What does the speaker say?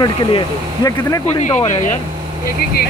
के लिए। ये कितने कूलिंग टावर है यार? एक।